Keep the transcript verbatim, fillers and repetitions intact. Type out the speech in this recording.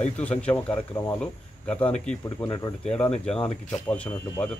రైతు సంక్షేమ కార్యక్రమాలు గతానికి ఇప్పటికి ఉన్నటువంటి తేడాని జనానికి చెప్పాల్సినటువంటి బాధ్యత.